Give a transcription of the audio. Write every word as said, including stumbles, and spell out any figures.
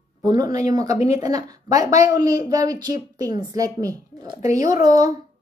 Puno na yung mga kabinet, ana. Buy, buy only very cheap things like me. three euro.